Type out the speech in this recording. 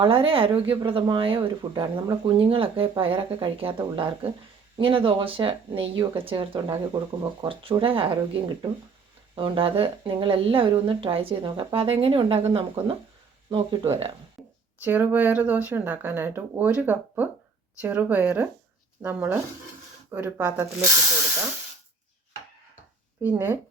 വളരെ ആരോഗ്യപ്രദമായ ഒരു ഫുഡാണ്. നമ്മുടെ കുഞ്ഞുങ്ങളൊക്കെ പയറൊക്കെ കഴിക്കാത്ത പിള്ളേർക്ക് ഇങ്ങനെ ദോശ നെയ്യുമൊക്കെ ചേർത്തുണ്ടാക്കി കൊടുക്കുമ്പോൾ കുറച്ചുകൂടെ ആരോഗ്യം കിട്ടും. അതുകൊണ്ട് അത് നിങ്ങളെല്ലാവരും ഒന്ന് ട്രൈ ചെയ്ത് നോക്കാം. അപ്പോൾ അതെങ്ങനെ ഉണ്ടാക്കും നമുക്കൊന്ന് നോക്കിയിട്ട് വരാം. ചെറുപയർ ദോശ ഉണ്ടാക്കാനായിട്ട് 1 കപ്പ് ചെറുപയർ നമ്മൾ ഒരു പാത്രത്തിലേക്ക് ഇട്ട് കൊടുക്കാം. പിന്നെ